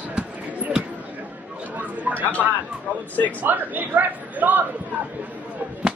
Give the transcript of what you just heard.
Right behind it. Rolling six. Hunter, be aggressive. Get on.